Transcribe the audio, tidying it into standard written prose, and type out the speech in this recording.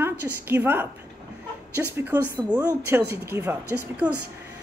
Can't just give up just because the world tells you to give up, just because